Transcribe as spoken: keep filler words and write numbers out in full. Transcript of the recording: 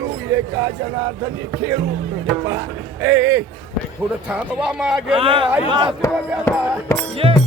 एका जनार्दनी खेळू. हे पहा. ए ए, थोडं थांबवा मागे. आई. ये.